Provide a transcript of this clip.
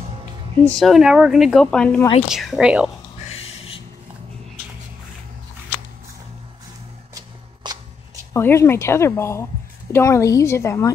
And so now we're gonna go find my trail. Oh, here's my tetherball. We don't really use it that much.